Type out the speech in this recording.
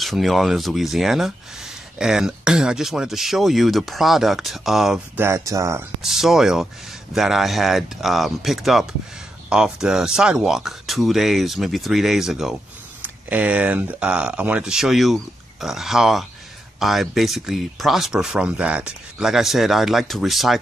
From New Orleans, Louisiana. And I just wanted to show you the product of that soil that I had picked up off the sidewalk 2 days, maybe 3 days ago. And I wanted to show you how I basically prosper from that. Like I said, I'd like to recycle.